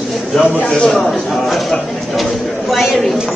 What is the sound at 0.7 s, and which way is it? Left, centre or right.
Speech, centre.